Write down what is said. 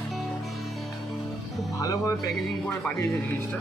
খুব ভালোভাবে প্যাকেজিং করে পাঠিয়েছে জিনিসটা।